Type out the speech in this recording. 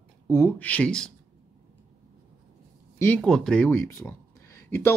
o x e encontrei o y. Então,